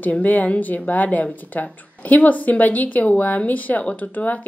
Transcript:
Kutembea nje baada ya wiki 3. Hivyo simba jike huwahamisha watoto wake.